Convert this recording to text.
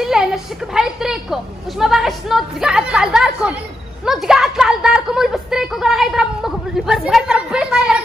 لهنا الشك بحال التريكو، واش ما باغيش تنوض كاع تطلع لداركم؟ نوض كاع طلع لداركم ولبس تريكو، راه غيضرب أمك البرد، بغا يضرب بيطيرك.